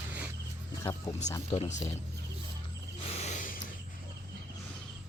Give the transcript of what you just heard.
นะครับผม3ตัว100,000